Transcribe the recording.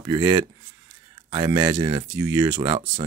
Of your head. I imagine in a few years without